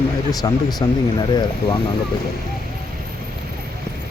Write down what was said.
மாதிரி சந்துக்கு சந்து இங்கே நிறையா இருக்குது. வாங்க அங்கே போய் பார்ப்போம்.